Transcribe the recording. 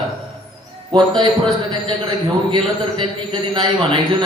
कोणताही प्रश्न त्यांच्याकडे घेऊन गेलं तर त्यांनी कधी नाही म्हणायचं.